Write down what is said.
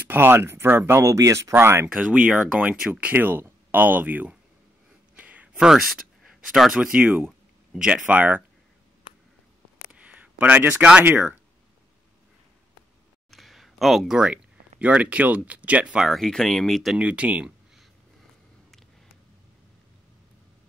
Pod for Bumblebeeus Prime, because we are going to kill all of you. First starts with you, Jetfire. But I just got here. Oh, great. You already killed Jetfire. He couldn't even meet the new team.